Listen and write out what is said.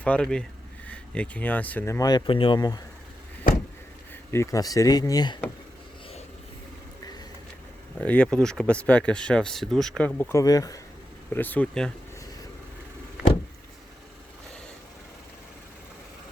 Фарбі, ніяких нюансів немає по ньому. Вікна всі рідні. Є подушка безпеки ще в сідушках бокових присутня.